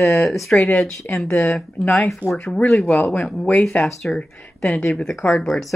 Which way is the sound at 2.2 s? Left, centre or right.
Right.